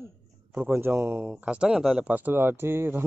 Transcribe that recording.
ఇప్పుడు కొంచెం కష్టంగా ఉంటుంది ఫస్ట్ కాబట్టి.